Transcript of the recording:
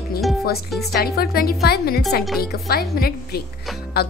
Firstly, study for 25 minutes and take a 5-minute break. A